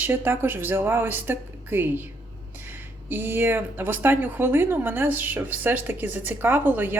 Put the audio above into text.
Ще також взяла ось такий. І в останню хвилину мене все ж таки зацікавило. Я